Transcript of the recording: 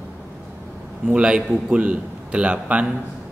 Mulai pukul 8.